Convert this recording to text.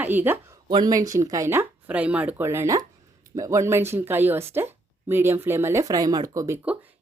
ಈಗ ಒಣಮೆಣ್ಸಿನ್ಕಾಯಿನ ಫ್ರೈ ಮಾಡ್ಕೊಳ್ಳೋಣ. ಒಣಮೆಣ್ಸಿನ್ಕಾಯಿ ಅಷ್ಟೇ ಮೀಡಿಯಮ್ ಫ್ಲೇಮಲ್ಲೇ ಫ್ರೈ ಮಾಡ್ಕೋಬೇಕು.